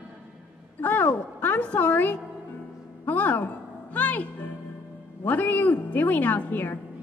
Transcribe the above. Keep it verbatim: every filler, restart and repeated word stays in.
Oh, I'm sorry. Hello. Hi. What are you doing out here?